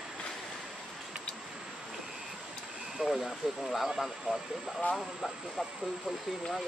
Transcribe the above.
តយ៉ាងពេលកងឡើងបានថតទេដាក់ឡើងដាក់គេបាត់គឺភុយពីថ្ងៃ។